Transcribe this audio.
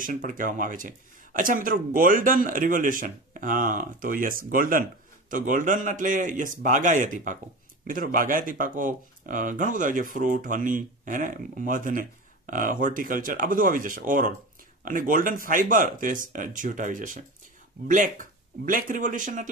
પણ કહેવામાં આવે છે. અચ્છા મિત્રો, ગોલ્ડન રિવોલ્યુશન, હા તો યસ, ગોલ્ડન, તો ગોલ્ડન એટલે યસ, બાગાયતી પાકો. મિત્રો, બાગાયતી પાકો ઘણું બધું આવી જાય, ફ્રૂટ, હની, હેને, મધને, હોર્ટિકલ્ચર, આ બધું આવી જશે ઓવરઓલ. અને ગોલ્ડન ફાઈબર તો યસ, જ્યુટ આવી જશે. બ્લેક રિવોલ્યુશન એટલે.